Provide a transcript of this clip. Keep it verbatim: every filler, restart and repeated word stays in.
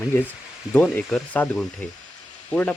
म्हणजेच दोन एकर सात गुंठे. पूर्ण.